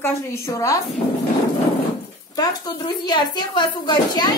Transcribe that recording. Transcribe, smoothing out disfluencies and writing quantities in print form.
Покажи еще раз. Так что, друзья, всех вас угощаю.